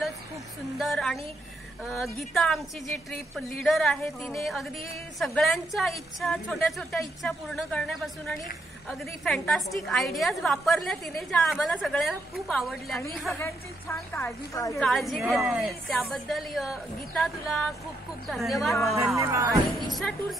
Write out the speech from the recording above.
खूप सुंदर आणि गीता आमची जी ट्रिप लीडर आहे, तिने अगदी सगळ्यांच्या इच्छा, छोट्या छोट्या इच्छा पूर्ण करण्यापासून आणि अगदी फॅन्टास्टिक आयडियाज वापरल्या तिने, ज्या आम्हाला सगळ्यांना खूप आवडल्या. आणि सगळ्यांची छान काळजी पण काळजी घेतली, त्याबद्दल गीता, तुला खूप खूप धन्यवाद. आणि ईशा टूर्स.